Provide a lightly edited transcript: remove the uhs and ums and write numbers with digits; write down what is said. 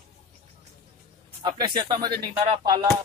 आपल्या शेतामध्ये निघणारा पाला.